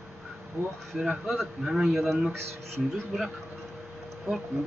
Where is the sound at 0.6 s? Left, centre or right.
Right.